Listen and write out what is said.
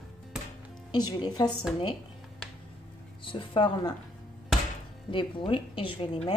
Et je vais les façonner sous forme des boules et je vais les mettre.